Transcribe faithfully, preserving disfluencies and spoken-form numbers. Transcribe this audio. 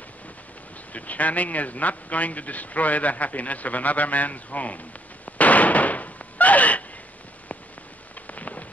Mister Channing is not going to destroy the happiness of another man's home.